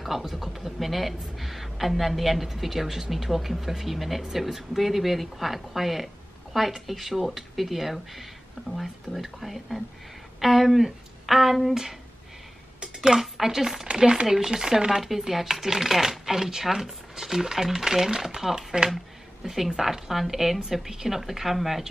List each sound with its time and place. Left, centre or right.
0.0 s speech: centre
12.8 s dishes: right
13.2 s speech: centre
13.9 s speech: right
14.2 s speech: centre
14.5 s speech: right
15.0 s speech: centre
18.7 s speech: right
19.4 s speech: centre
19.8 s speech: centre